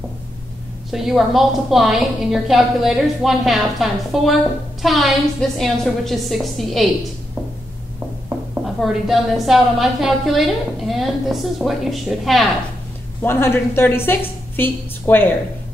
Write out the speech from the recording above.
So you are multiplying in your calculators 1/2 times 4 times this answer, which is 68. I've already done this out on my calculator, and this is what you should have. 136 feet squared.